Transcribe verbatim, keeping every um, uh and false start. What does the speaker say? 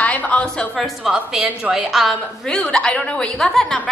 I've also, first of all, Fanjoy, um, rude, I don't know where you got that number.